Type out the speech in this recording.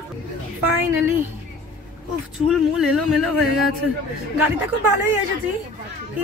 Finally. উফ, চুল মুল এলোমেলো হয়ে গেছে। গাড়িটা খুব ভালোই এসেছি।